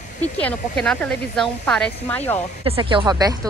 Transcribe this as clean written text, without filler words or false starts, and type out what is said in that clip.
Pequeno, porque na televisão parece maior. Esse aqui é o Roberto.